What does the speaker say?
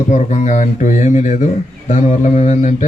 పూర్వకంగా అంటూ ఏమీ లేదు. దానివల్ల మేము ఏంటంటే.